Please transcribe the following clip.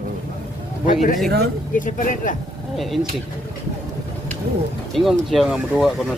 Boy insik. Separate lah. Eh, insik. Ingon siya nga moduwa kuno.